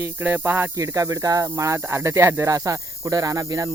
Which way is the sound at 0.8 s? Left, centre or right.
Right.